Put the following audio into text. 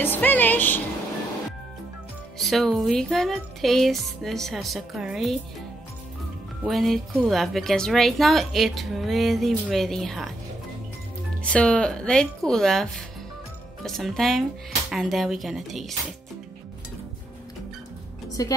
It's finished. So we're gonna taste this Hassa curry when it cool off, because right now it's really, really hot. So let it cool off for some time and then we're gonna taste it. So